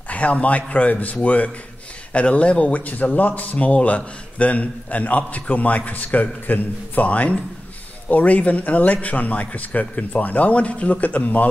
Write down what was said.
How microbes work at a level which is a lot smaller than an optical microscope can find, or even an electron microscope can find. I wanted to look at the